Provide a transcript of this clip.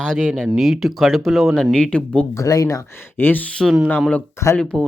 అయినా, నీటి కడుపులో ఉన్న నీటి బుగ్గలైన యేసు నామములో కలిపి.